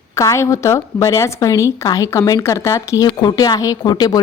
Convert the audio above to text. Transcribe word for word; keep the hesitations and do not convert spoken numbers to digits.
काय होतं, बऱ्याच बहिणी काही कमेंट करतात की हे खोटे आहे, खोटे बोल.